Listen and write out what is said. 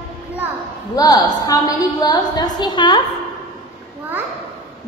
Gloves. Gloves. How many gloves does he have? One.